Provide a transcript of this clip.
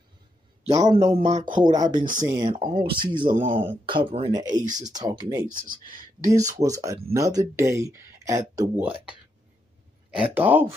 Y'all know my quote I've been saying all season long, covering the Aces, talking Aces. This was another day at the what? At the office.